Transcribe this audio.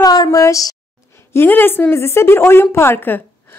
Varmış. Yeni resmimiz ise bir oyun parkı.